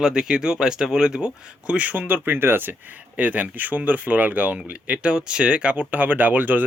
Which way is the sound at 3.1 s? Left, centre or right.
Right.